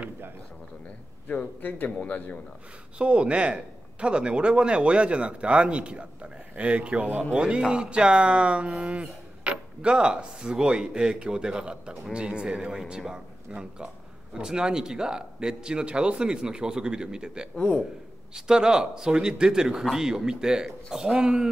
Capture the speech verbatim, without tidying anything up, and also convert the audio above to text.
みたいな。なるほどね。じゃあケンケンも同じような。そうね。ただね、俺はね、親じゃなくて兄貴だったね、影響は。お兄ちゃんがすごい影響でかかったかも、人生では一番。なんかうちの兄貴がレッチのチャド・スミスの教則ビデオ見てて、おう。したらそれに出てるフリーを見て、こん